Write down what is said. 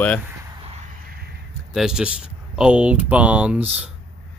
There's just old barns.